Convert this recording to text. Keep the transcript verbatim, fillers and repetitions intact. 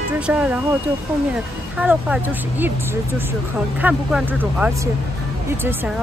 追杀，然后就后面他的话就是一直就是很看不惯这种，而且一直想要。